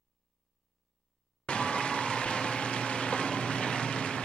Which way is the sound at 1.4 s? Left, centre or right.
Left.